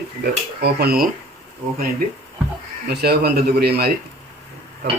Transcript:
இப்போ ஆஃப் பண்ணுவோம். ஆஃப் பண்ணிவிட்டு நம்ம சர்வ் பண்ணுறதுக்குரிய மாதிரி.